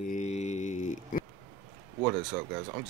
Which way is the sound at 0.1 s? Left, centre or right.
Left.